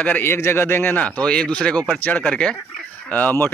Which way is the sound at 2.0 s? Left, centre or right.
Left.